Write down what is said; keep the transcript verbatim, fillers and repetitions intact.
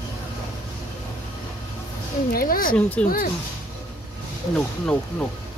ថ្ងៃមើល សៀមសៀមនោះនោះនោះ។